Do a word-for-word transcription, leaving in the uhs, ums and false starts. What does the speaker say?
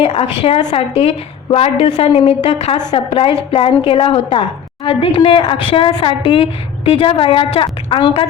अक्षयासाठी वाढदिवसानिमित्त खास surprise plan केला होता. हार्दिकने अक्षयासाठी तिच्या वयाच्या अंकात.